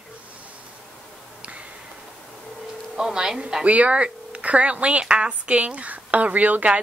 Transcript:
Oh, mine? We are currently asking a real guy.